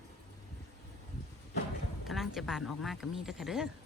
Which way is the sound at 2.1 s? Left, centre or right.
Centre.